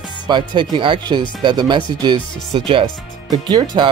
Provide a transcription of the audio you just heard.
By taking actions that the messages suggest. The GeerTab